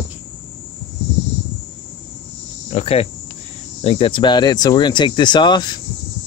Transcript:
Okay, I think that's about it. So we're going to take this off.